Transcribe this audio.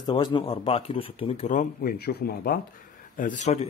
ده وزنه 4 كيلو 600 جرام، ونشوفه مع بعض. This radio.